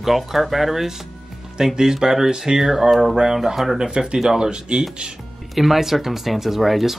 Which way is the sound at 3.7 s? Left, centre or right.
Centre.